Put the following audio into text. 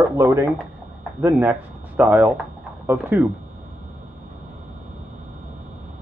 Loading the next style of tube.